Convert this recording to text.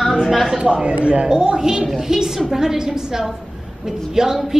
Massaquoi. He surrounded himself with young people.